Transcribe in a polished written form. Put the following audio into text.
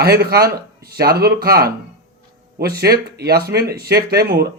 Shahed Khan Shardul Khan व शेख यास्मीन शेख तैमूर.